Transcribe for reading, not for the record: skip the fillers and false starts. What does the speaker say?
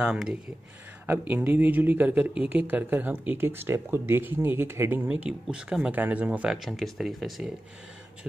नाम देखे। अब इंडिविजुअली कर कर एक एक कर कर हम एक एक स्टेप को देखेंगे एक एक हेडिंग में कि उसका mechanism of action किस तरीके से है। सो।